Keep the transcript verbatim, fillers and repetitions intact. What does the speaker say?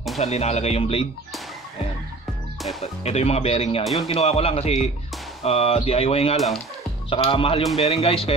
Kung saan linalagay yung blade. Ayan. Ito, ito yung mga bearing niya. Yun, kinuha ko lang kasi uh, D I Y nga lang. Saka mahal yung bearing guys, kaya